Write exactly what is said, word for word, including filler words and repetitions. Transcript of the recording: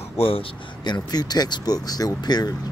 Was in a few textbooks that were